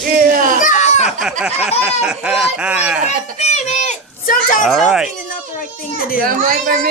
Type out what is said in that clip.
Yeah. Sometimes All right. helping is not the right thing to do.